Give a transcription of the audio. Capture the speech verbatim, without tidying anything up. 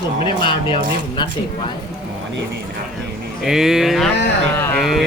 ผมไม่ได้มาเดียวนี้ผมนัดเด็กไว้ อ๋อนี่นี่นะครับนี่นี่ เออเออ